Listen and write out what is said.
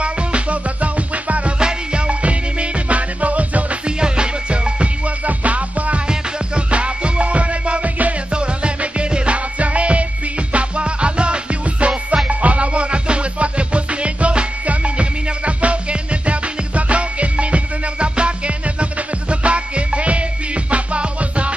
My room, close the door, went by the radio. Eeny, meeny, miny, mo, Joe to see I He was a bopper, I had to come proper. Wanted Marvin Gaye, so to let me get it out. Hey, P Papa, I love you so sight. All I wanna do is fuck your pussy and go. Tell me, nigga, me never stop smoking, and tell me niggas stop talking, me niggas never stop talking, as long as the bitches are fucking. Hey, P Papa, what's up?